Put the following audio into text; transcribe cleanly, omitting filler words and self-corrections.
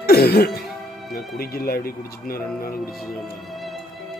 நான் குடிக்கல, எப்படி குடிச்சிட்டு நான் 2 நாள் குடிச்சிட்டு.